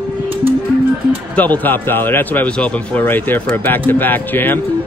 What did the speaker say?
Double top dollar. That's what I was hoping for right there for a back-to-back jam.